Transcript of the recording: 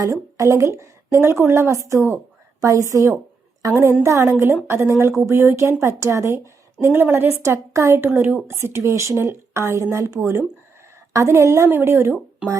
അല്ലെങ്കിൽ നിങ്ങൾക്കുള്ള വസ്തുവോ പൈസയോ അങ്ങനെ എന്താണെങ്കിലും അത് നിങ്ങൾക്ക് ഉപയോഗിക്കാൻ പറ്റാതെ നിങ്ങൾ വളരെ സ്റ്റക്കായിട്ടുള്ളൊരു സിറ്റുവേഷനിൽ ആയിരുന്നാൽ പോലും അതിനെല്ലാം ഇവിടെ ഒരു